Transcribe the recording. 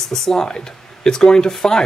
The slide. It's going to fire.